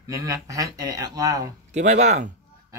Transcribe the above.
Kemae, Bang?